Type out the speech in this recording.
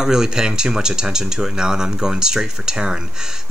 Not really paying too much attention to it now, and I'm going straight for Terran.